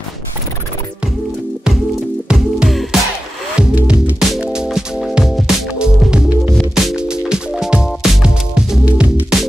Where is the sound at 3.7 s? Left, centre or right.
Right.